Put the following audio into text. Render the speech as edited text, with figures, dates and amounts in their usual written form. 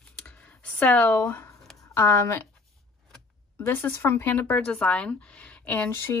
So, this is from Pandabird Design, and she